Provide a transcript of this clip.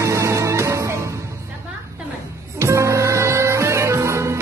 6 7 8.